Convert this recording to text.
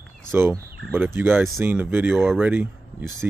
So, but if you guys seen the video already, you see